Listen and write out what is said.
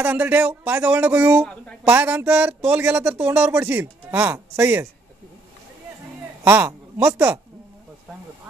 अंतर ठेव, पाय जवळ नको घेऊ. पायात अंतर, तोल गेला तर तोंडावर पडशील. हां, सही आहे. हां, मस्त.